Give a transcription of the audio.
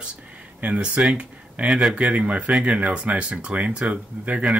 In the sink, I end up getting my fingernails nice and clean, so they're going to